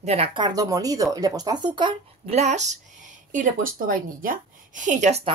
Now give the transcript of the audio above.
De anacardo molido. Y le he puesto azúcar, glass y le he puesto vainilla. Y ya está.